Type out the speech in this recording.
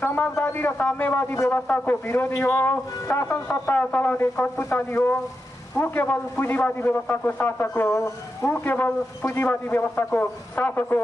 समाजवादी र साम्यवादी व्यवस्थाको विरोधी हो, शासन सत्ता चलाउने कठपुतली हो। ऊ केवल पुँजीवादी व्यवस्थाको शासक हो, ऊ केवल पुँजीवादी व्यवस्थाको शासक हो।